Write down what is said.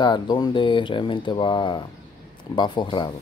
Dónde realmente va forrado.